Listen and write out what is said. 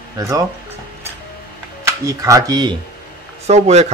그래서 이 각이 서보의